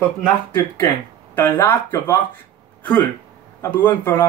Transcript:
But not this game. The Last of Us 2. I'll be waiting for.